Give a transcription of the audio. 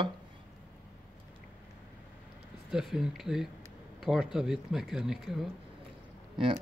It's definitely part of it mechanical. Yeah.